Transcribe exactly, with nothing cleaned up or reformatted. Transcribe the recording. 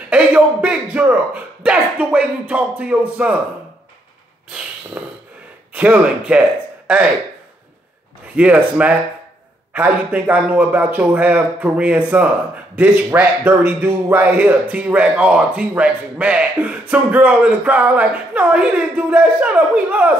Hey, yo, big girl, that's the way you talk to your son. Killing cats. Hey, yeah, Smack. How you think I know about your half Korean son? This rat dirty dude right here, T-Rack, oh, T-Rex is mad. Some girl in the crowd like, no, he didn't do that. Shut up, we love